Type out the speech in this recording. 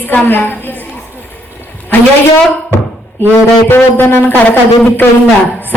అమ్మా. అయ్యయ్యో, ఏదైతే వద్దన్నాను కడక అదే దిక్కయిందా?